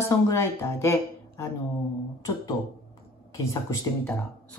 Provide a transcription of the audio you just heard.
ソングライターで、ちょっと検索してみたら、